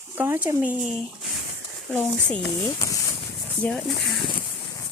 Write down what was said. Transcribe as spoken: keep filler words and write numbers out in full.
ก็จะมี โรงสี เยอะนะคะ